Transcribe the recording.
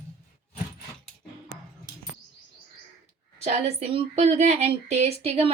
చాలా సింపుల్గా అండ్ టేస్టీగా.